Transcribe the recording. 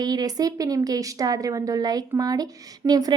ಈ ರೆಸಿಪಿ ನಿಮಗೆ ಇಷ್ಟ ಆದರೆ ಒಂದು ಲೈಕ್ ಮಾಡಿ, ನಿಮ್ಮ.